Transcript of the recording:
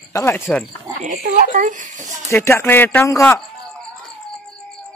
Telek, Jon. Telek tadi. Cedak kletong kok.